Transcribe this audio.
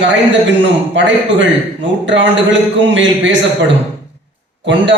கரைந்த பின்னும் படைப்புகள் நூற்றாண்டுகளுக்கும் மேல் பேசப்படும். கொண்ட.